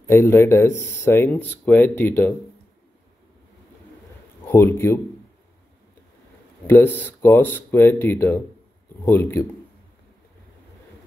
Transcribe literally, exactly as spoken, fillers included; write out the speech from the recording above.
I will write as sine square theta whole cube plus cos square theta whole cube.